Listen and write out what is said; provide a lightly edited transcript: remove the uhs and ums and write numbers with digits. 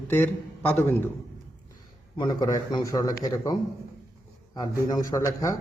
বৃত্তের পাদবিন্দু। মনে করো 1 নং সরলরেখা এরকম আর 2 নং সরলরেখা।